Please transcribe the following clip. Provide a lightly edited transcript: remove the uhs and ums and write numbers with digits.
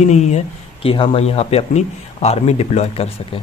नहीं है कि हम यहाँ पे अपनी आर्मी डिप्लॉय कर सकें।